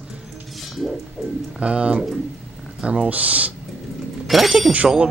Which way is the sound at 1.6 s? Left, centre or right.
Right.